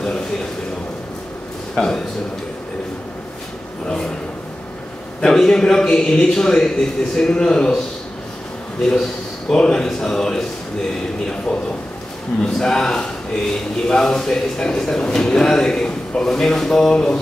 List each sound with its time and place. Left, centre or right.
1.8 s a man's voice: centre
3.8 s a sound: centre
5.2 s a man's voice: centre
8.8 s a man's voice: centre